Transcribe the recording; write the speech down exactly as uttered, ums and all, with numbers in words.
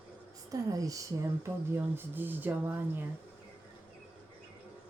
Staraj się podjąć dziś działanie.